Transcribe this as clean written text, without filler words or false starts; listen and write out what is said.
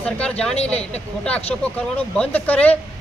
સરકાર જાણી લે, એટલે ખોટા આક્ષેપો કરવાનો બંધ કરે.